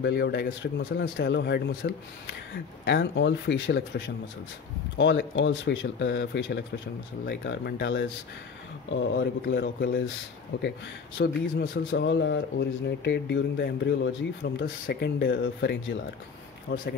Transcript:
Belly of digastric muscle and stylohyoid muscle, and all facial expression muscles, all facial expression muscle like our mentalis, orbicularis oculis. Okay, so these muscles all are originated during the embryology from the second pharyngeal arc or second.